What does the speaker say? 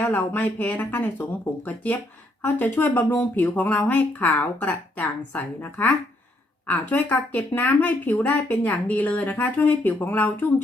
เราไม่แพ้นะคะ ในส่วนของผงกระเจี๊ยบเขาจะช่วยบำรุงผิวของเราให้ขาวกระจ่างใสนะคะ ช่วยกักเก็บน้ำให้ผิวได้เป็นอย่างดีเลยนะคะ ช่วยให้ผิวของเราชุ่ม